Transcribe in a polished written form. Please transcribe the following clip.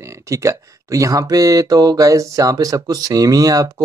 हैं, ठीक है। तो यहाँ पे तो गाइस यहाँ पे सब कुछ सेम ही है आपको।